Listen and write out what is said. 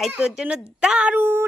তোর জন্য দারুণ।